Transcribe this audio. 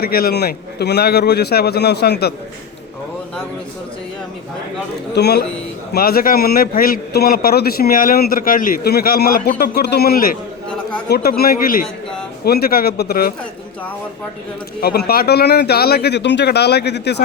केलेलं नाही. तुम्ही नागरगोजे साहेबाचं नाव सांगतात. हो, नागोरे सरचे हे आम्ही फाईल काढून तुम्हाला माझं काय म्हणणं आहे, फाईल तुम्हाला परवा दिवशी मी आल्यानंतर काढली. तुम्ही काल मला पुटअप करतो म्हणले, पुटअप नाही केली. कोणते कागदपत्र? काय तुमचा अहवाल पाठवलेला ते? आपण पाठवलं नाही ना, ते आलाय कधी तुमच्याकडे? आलाय कधी ते?